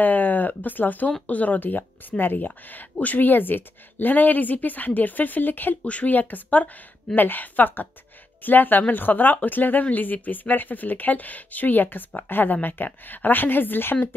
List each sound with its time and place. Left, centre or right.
0.0 s speech: left